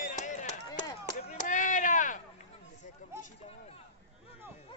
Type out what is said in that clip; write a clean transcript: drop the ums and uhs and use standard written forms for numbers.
¡De primera!